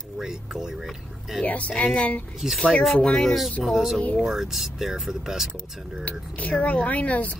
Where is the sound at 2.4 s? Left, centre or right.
Centre.